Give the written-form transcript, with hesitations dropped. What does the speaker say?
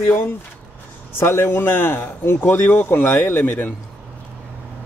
Sale un código con la L, miren.